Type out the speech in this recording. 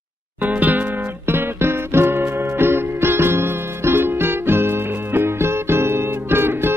(no speech)